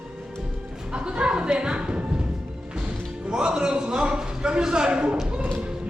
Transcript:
А котра година? Квадранс нам камізельку.